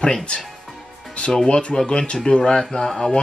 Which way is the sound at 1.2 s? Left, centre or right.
Left.